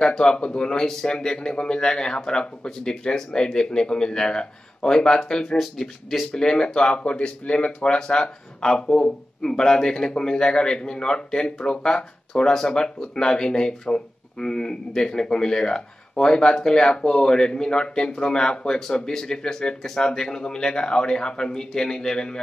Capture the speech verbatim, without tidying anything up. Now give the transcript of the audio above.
तो आपको दोनों ही सेम देखने को मिल जाएगा, यहाँ पर आपको कुछ डिफरेंस नहीं देखने को मिल जाएगा। वही बात करें फ्रेंड्स डिस्प्ले में, तो आपको डिस्प्ले में थोड़ा सा आपको बड़ा देखने को मिल जाएगा Redmi Note ten Pro का, थोड़ा सा, बट उतना भी नहीं देखने को मिलेगा। वही बात कर ले आपको Redmi Note ten Pro में आपको एक सौ बीस रिफ्रेश रेट के साथ देखने को मिलेगा और यहाँ पर Mi ten eleven में।